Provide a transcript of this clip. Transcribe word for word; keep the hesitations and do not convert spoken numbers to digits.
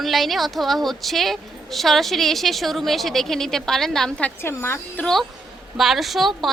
অনলাইনে অথবা হচ্ছে সরাসরি এসে শোরুমে এসে দেখে নিতে পারেন। দাম থাকছে মাত্র বারোশো।